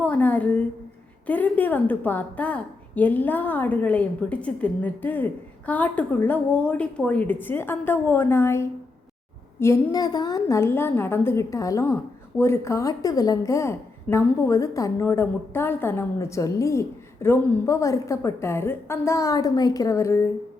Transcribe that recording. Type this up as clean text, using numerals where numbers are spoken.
போனாரு. திரும்பி வந்து பார்த்தா எல்லா ஆடுகளையும் பிடிச்சு தின்னுட்டு காட்டுக்குள்ளே ஓடி போயிடுச்சு அந்த ஓநாய். என்னதான் நல்லா நடந்துக்கிட்டாலும் ஒரு காட்டு விலங்க நம்புவது தன்னோட முட்டாள்தனம்னு சொல்லி ரொம்ப வருத்தப்பட்டார் அந்த ஆடு மேய்க்கிறவர்.